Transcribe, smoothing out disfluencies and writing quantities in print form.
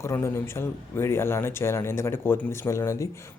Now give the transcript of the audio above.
ఒక 2 నిమిషాలు వేడి అలానే చేయాలండి. ఎందుకంటే కొత్తిమీర స్మెల్ అనేది.